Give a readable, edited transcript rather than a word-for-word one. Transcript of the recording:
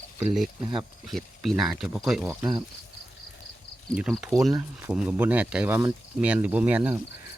เป็นเหล็กนะครับ เห็ดปีหน้าจะบ่ค่อยออกนะครับ อยู่น้ำโพนนะผมก็บ่แน่ใจว่ามันแมนหรือบ่แมนนะครับ